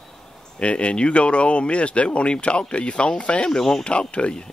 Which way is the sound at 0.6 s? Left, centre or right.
Left.